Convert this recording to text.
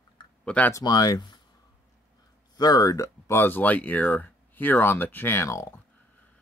But that's my third Buzz Lightyear here on the channel.